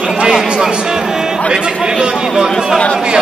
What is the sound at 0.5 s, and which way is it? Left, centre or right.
Speech, right.